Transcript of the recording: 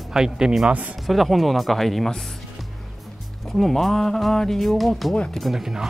入ってみます。それでは本堂の中入ります。この周りをどうやっていくんだっけな。